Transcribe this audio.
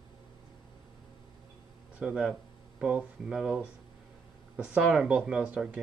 So that both metals, the solder and both metals start